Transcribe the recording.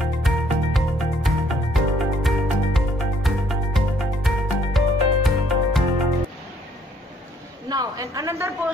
Now, and another